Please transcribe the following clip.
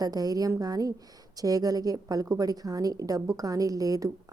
ధైర్యం కానీ, చేయగలిగే పలుకుబడి కానీ, డబ్బు కానీ లేదు.